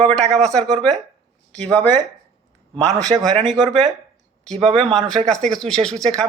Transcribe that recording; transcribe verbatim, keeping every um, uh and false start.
কীভাবে টাকা পাচার করবে, কিভাবে মানুষে হয়রানি করবে, কিভাবে মানুষের কাছ থেকে চুষে চুষে খাবে।